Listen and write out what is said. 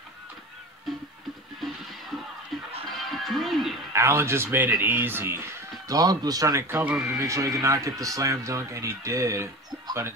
Allen just made it easy. Dog was trying to cover him to make sure he could not get the slam dunk, and he did. But